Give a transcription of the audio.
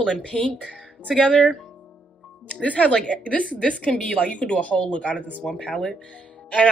And pink together. This has like, this can be like, you can do a whole look out of this one palette. And